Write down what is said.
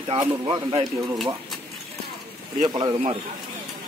600 ரூபா, 2700 ரூபா, இப்படியே பல விதமாக இருக்குது.